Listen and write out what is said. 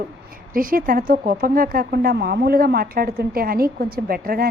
రిషి తనతో కోపంగా కాకుండా మామూలుగా మాట్లాడుతుంటే హనీ కొంచెం బెటర్గా.